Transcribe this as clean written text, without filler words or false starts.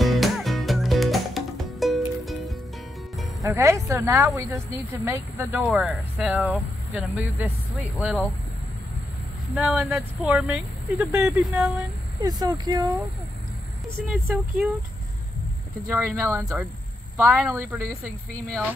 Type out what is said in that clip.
Okay, so now we just need to make the door. So I'm gonna move this sweet little melon that's forming. See the baby melon? It's so cute. Isn't it so cute? The Kajari melons are finally producing female